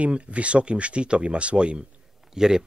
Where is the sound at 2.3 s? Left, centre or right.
Centre.